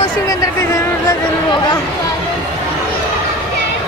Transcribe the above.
उसी में अंदर कोई जरूर ना जरूर होगा।